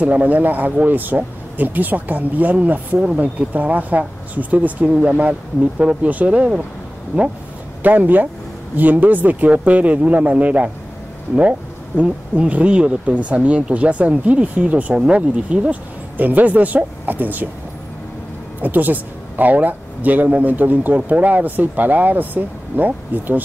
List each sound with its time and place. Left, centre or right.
0.0 s speech: right
12.0 s speech: right
18.6 s speech: right